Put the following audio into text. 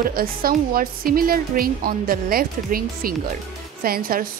A somewhat similar ring on the left ring finger. Fans are